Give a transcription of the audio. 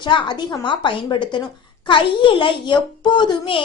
அதிகமா பயன்படுத்தணும். கையில எப்போதுமே.